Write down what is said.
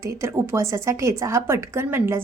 तर उपवासाचा ठेचा हा पटकन बनला.